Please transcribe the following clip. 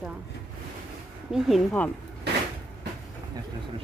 จ้ะมีหินพร้อม Yes.